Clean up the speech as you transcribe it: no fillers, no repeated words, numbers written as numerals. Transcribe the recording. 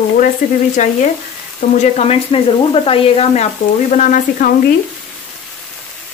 वो रेसिपी भी चाहिए तो मुझे कमेंट्स में ज़रूर बताइएगा, मैं आपको वो भी बनाना सिखाऊंगी।